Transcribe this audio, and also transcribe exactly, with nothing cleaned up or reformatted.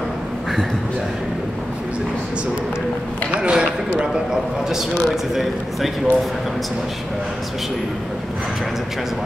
Yeah. So on that note, I think we'll wrap up. I'll, I'll just really like to thank, thank you all for coming so much, uh, especially our people from Transit, Transit.